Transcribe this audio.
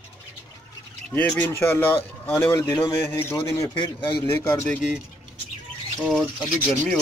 ये भी इंशाअल्लाह आने वाले दिनों में 1-2 दिन में फिर एग ले कर देगी। और अभी गर्मी।